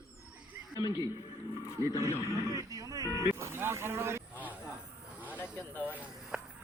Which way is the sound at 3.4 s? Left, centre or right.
Right.